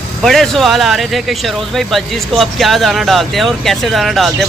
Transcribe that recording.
बड़े सवाल आ रहे थे कि शहरोज़ भाई बज्जीज को आप क्या दाना डालते हैं और कैसे दाना डालते हैं।